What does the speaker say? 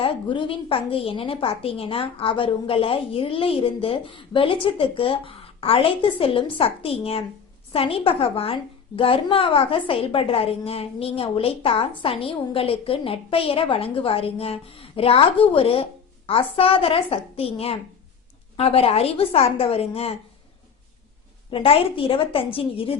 குருவின் பங்கு என்னன்னு பார்த்தீங்கன்னா, அவர் உங்களை இருள இருந்து வெளிச்சத்துக்கு அழைத்து செல்லும் சக்திங்க. சனி பகவான் கர்மாவாக செயல்படுறாருங்க. நீங்க உழைத்தா சனி உங்களுக்கு நட்பெயரை வழங்குவாருங்க. ராகு ஒரு அசாதாரண சக்திங்க. அவர் அறிவு சார்ந்தவருங்க. 2025இன் இறுதி.